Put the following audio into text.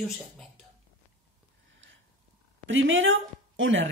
Y un segmento. Primero, una